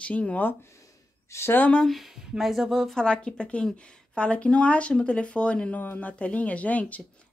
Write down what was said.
Ó. Chama, mas eu vou falar aqui pra quem fala que não acha meu telefone na telinha, gente.